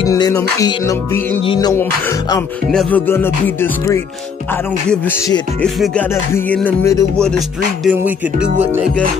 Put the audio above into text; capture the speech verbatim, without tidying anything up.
And I'm eating, I'm beating, you know I'm, I'm never gonna be discreet. I don't give a shit. If it gotta be in the middle of the street, then we could do it, nigga.